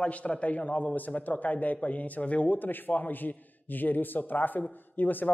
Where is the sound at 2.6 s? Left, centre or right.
Left.